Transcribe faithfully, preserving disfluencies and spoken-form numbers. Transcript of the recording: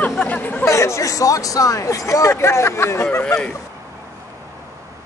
Get your sock signed. Let's go, Gavin. All right.